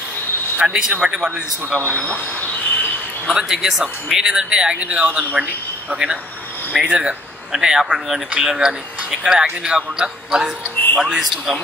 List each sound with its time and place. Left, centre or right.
0.6 s speech: centre
3.3 s speech: centre